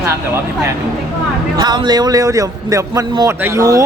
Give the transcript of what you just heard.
ทำแต่ว่ามี plan อยู่ ทำเร็วๆเดี๋ยวมันหมดอายุ